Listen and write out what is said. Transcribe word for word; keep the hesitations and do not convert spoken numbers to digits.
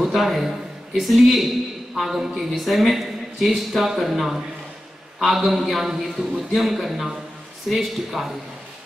होता है। इसलिए आगम के विषय में चेष्टा करना, आगम ज्ञान हेतु उद्यम करना श्रेष्ठ कार्य है।